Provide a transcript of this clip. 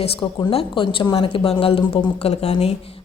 చేసుకోకుండా కొంచెం మనకి బంగాళదుంప ముక్కలు కానీ.